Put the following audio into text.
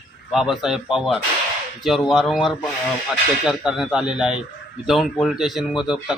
बाबासाहेब पवार हिच्यावर वारंवार अत्याचार करण्यात आलेला आहे. मी दौंड पोलीस स्टेशनमध्ये.